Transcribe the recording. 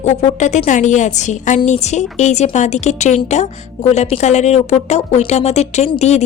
ওপরটাতে দাঁড়িয়ে আছি, আর নিচে এই যে বাঁদিকে ট্রেনটা গোলাপি কালারের ওপরটা, ওইটা আমাদের ট্রেন দিয়ে।